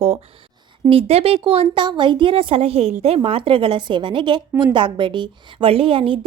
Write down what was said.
ನಿದ್ದೆ ಬೇಕು ಅಂತ ವೈದ್ಯರ ಸಲಹೆ ಇಲ್ಲದೆ ಮಾತ್ರೆಗಳ ಸೇವನೆಗೆ ಮುಂದಾಗಬೇಡಿ. ಒಳ್ಳೆಯ ನಿದ್ದೆ.